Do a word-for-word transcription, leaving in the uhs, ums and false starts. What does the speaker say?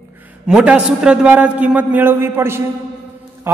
મોટા સૂત્ર દ્વારા જ કિંમત મેળવવી પડશે.